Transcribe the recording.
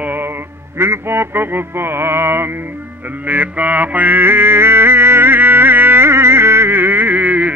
من فوق غصان اللي قاحي.